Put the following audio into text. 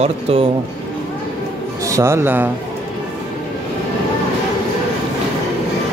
Kwarto, sala.